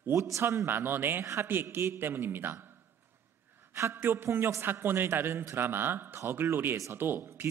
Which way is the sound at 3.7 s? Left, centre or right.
Right.